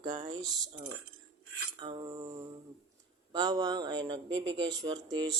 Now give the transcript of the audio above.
Guys, ang bawang ay nagbibigay swerte.